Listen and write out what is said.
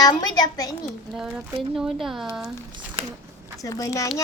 Lama dapat ni. Dah penuh dah. So, Sebenarnya.